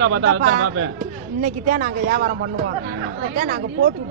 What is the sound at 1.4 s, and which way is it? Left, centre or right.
Speech, right.